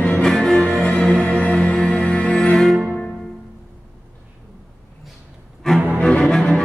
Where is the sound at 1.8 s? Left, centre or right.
Centre.